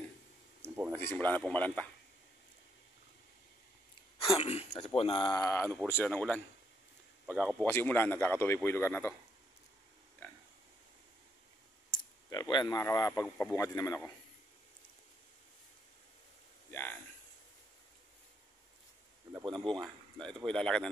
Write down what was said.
Yan po, nagsisimula na pong malanta. Kasi po, na ano po sila ng ulan. Pag ako po kasi umulan, nagkakatubig po yung lugar na to. Yan. Pero po yan, makakapagpabunga din naman ako. Yan. Ganda po ng bunga. Ito po ilalaki na.